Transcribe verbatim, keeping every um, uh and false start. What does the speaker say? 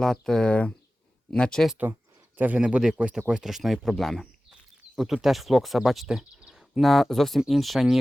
Лад на чисто, це вже не буде якоїсь такої страшної проблеми. Отут теж флокса, бачите, вона зовсім інша, ніж.